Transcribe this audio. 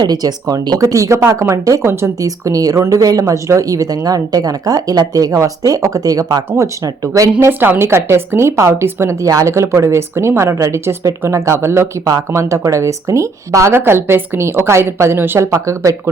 Ready చేసుకోండి. ఒక తీగ పాకం అంటే కొంచెం తీసుకుని రెండు వేళ్ల మధ్యలో ఈ విధంగా అంటే గనక ఇలా తీగ వస్తే ఒక తీగ పాకం వచ్చినట్టు. వెంటనే స్టవ్ ని కట్టేసుకుని పావు టీ స్పూన్ అంత యాలకుల పొడి వేసుకుని మనం రెడీ చేసి పెట్టుకున్న గవ్వల్లోకి పాకం అంతా కూడా వేసుకుని బాగా కలిపేసుకుని ఒక 5-10 నిమిషాలు పక్కకు పెట్టుకుంటే.